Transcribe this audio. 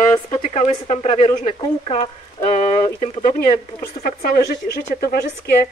Spotykały se tam prawie różne kółka i tym podobnie, po prostu fakt całe życie towarzyskie.